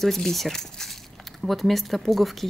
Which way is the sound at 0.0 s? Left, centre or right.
Centre.